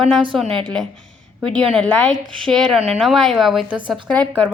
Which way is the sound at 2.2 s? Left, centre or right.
Centre.